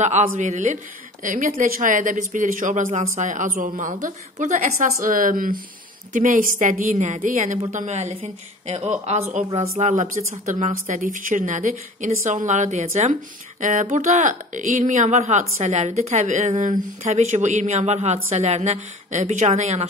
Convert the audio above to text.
Az verilir. Ümumiyyətlə hekayədə biz bilirik ki, obrazların sayı az olmalıdır. Burada əsas demək istədiyi nədir? Yəni burada müəllifin o az obrazlarla bizə çatdırmaq istədiyi fikir nədir? İndi sizə onları deyəcəm. Burada 20 yanvar hadisələridir. Təbii ki, bu 20 yanvar hadisələrinə biganə yanaşır.